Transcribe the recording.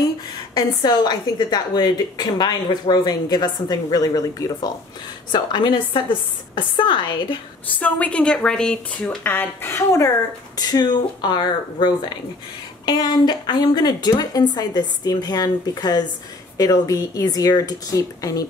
And so I think that that would, combined with roving, give us something really, really beautiful. So I'm gonna set this aside so we can get ready to add powder to our roving. And I am gonna do it inside this steam pan because it'll be easier to keep any